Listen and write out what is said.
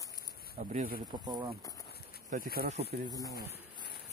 Обрезали пополам. Кстати, хорошо перезимовал.